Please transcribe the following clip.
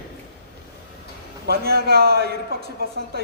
ಮನ್ಯಾಗ ವಿರೂಪಾಕ್ಷಿ ಬಸ್ ಅಂತ.